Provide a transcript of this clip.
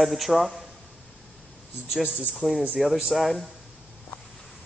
The truck is just as clean as the other side.